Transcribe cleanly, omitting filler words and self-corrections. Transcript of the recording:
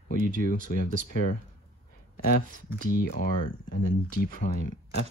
What you do, so we have this pair, F, D, R, and then D prime, F.